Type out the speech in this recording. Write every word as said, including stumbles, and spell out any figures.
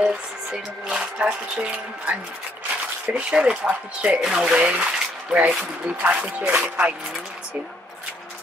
Sustainable packaging. I'm pretty sure they packaged it in a way where I can repackage it if I need to.